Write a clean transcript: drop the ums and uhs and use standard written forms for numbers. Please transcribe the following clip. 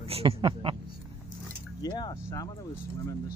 Yeah, salmon was swimming this.